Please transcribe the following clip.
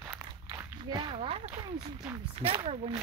Yeah, a lot of things you can discover when you